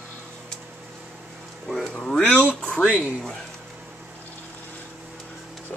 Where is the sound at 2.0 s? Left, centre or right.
Centre.